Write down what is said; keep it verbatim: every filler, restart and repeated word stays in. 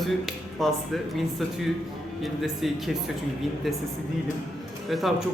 Bastı. Wind statüyü yeni desteği kesiyor çünkü Wind destesi değilim. Ve tabii çok.